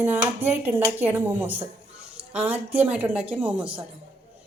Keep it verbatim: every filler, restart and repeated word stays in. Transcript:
ഞാൻ ആദ്യമായിട്ട് ഉണ്ടാക്കിയാണ് മോമോസ്. ആദ്യമായിട്ടുണ്ടാക്കിയ മോമോസാണ്.